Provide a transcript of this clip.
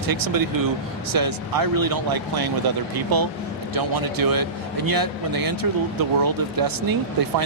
Take somebody who says, I really don't like playing with other people, I don't want to do it, and yet when they enter the world of Destiny, they find